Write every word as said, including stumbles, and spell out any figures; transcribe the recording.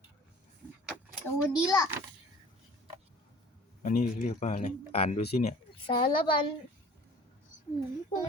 สวัสดีล่ะ อันนี้เรียกว่าอะไร อ่านดูสิเนี่ย สารบัญ